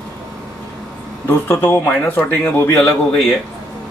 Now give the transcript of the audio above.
दोस्तों तो वो माइनर सॉर्टिंग है वो भी अलग हो गई है।